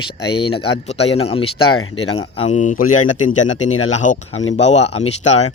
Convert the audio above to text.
Ay nag-add po tayo ng Amistar. Then ang foliar natin dyan natin nilalahok. Halimbawa, Amistar.